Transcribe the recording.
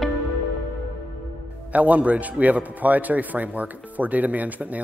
At OneBridge, we have a proprietary framework for data management and